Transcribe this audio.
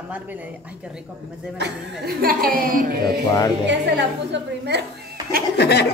Marvin le dije, ay, qué rico, démela a mí. Recuerdo. ¿Quién se la puso primero?